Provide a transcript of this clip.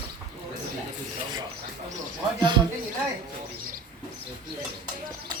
เดี๋ยวเราจะหนีเลย